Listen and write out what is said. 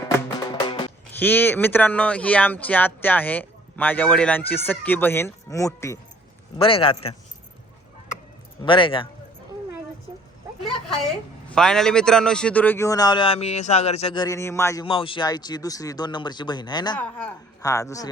ही मित्रांनो, ही आमची आत्या आहे, माझ्या वडिलांची सख्खी बहीण मोठी. बरे का आत्या? बरे का? फायनली मित्रांनो, शिदुरी घेऊन आलो आम्ही सागरच्या घरी आणि ही माझी मावशी, आईची दुसरी दोन नंबरची बहीण आहे ना? हा, दुसरी.